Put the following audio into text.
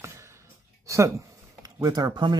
So, with our permanent